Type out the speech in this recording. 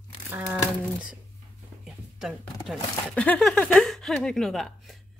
And yeah, don't ignore that.